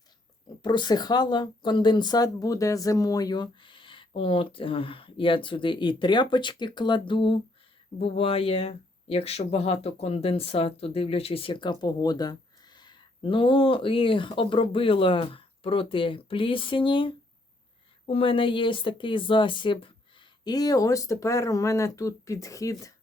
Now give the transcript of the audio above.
Просихала, конденсат буде зимою. От, я сюди і тряпочки кладу, буває, якщо багато конденсату, дивлячись, яка погода. Ну, і обробила проти плісені. У мене є такий засіб. І ось тепер у мене тут підхід.